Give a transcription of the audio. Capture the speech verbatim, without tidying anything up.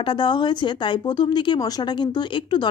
বাটা দেওয়া হয়েছে, তাই প্রথম দিকে মশলাটা কিন্তু একটু।